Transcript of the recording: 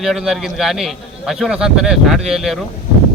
చేయడం జరిగింది. కానీ పశువుల సంతనే స్టార్ట్ చేయలేరు.